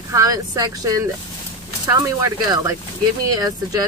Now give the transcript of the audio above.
Comment section, tell me where to go. Like, give me a suggestion.